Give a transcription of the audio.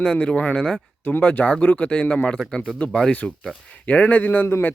ನಿರ್ವಹಣೆನ ತುಂಬ ಜಾಗರೂಕತೆಯಿಂದ ಮಾಡ್ತಕ್ಕಂಥದ್ದು ಭಾರಿ ಸೂಕ್ತ. ಎರಡನೇದು ಇನ್ನೊಂದು.